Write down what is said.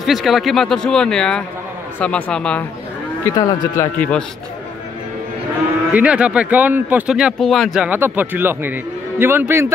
Sekali lagi matur suwun ya. Sama-sama. Kita lanjut lagi, Bos. Ini ada pegon posturnya puanjang atau body long ini. Nyuwun pinten?